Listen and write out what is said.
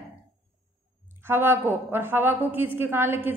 हवा को, और हवा को खींच के कहाँ लेके